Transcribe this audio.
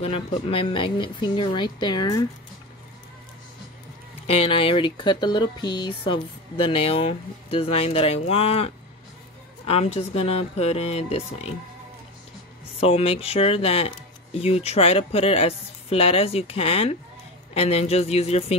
I'm gonna put my magnet finger right there. And I already cut the little piece of the nail design that I want. I'm just gonna put it this way. So make sure that you try to put it as flat as you can, and then just use your finger.